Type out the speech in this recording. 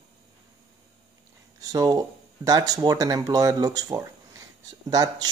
So that's what an employer looks for. That